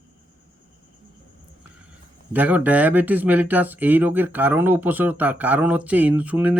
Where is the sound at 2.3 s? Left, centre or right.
Centre.